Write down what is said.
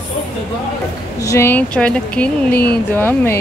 Gente, olha que lindo, amei.